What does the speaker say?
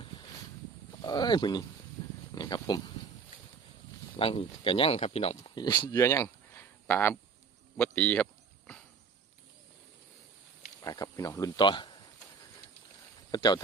เอ้ย มื้อนี้ นี่ครับผม ลังกะยังครับพี่น้อง เหยื่อยัง ปลาบ่ตีครับ ไปครับพี่น้อง ลุ้นต่อ เขาเจ้า